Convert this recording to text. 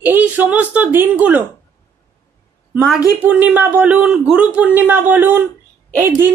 এই সমস্ত দিনগুলো, মাঘী পূর্ণিমা বলুন, গুরু পূর্ণিমা বলুন, এই দিন।